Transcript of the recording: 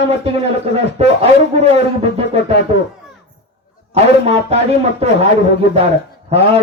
ಮಟ್ಟಿಗೆ ನೆಲಕದಷ್ಟು ಅವ್ರ ಗುರು ಅವರಿಗೆ ಬುದ್ಧಿ ಕೊಟ್ಟಾಟು. ಅವರು ಮಾತಾಡಿ ಮತ್ತು ಹಾಡಿ ಹೋಗಿದ್ದಾರೆ.